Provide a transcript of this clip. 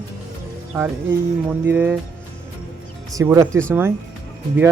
আর এই মন্দিরে শিবরাত্রির সময় বিরাট।